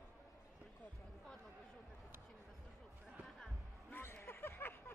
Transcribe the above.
Koje podloge? Podloge žute, ti se čini da su žute. Noge.